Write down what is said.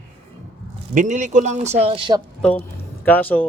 Binili ko lang sa shop to, kaso